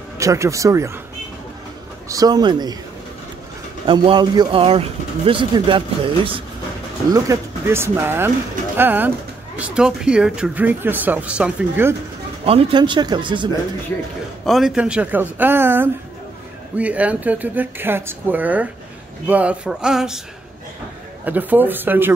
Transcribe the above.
Church of Syria. So many. And while you are visiting that place, look at this man and stop here to drink yourself something good. Only 10 shekels, isn't it? Only 10 shekels. And we enter to the Cat Square, but for us, at the 4th century.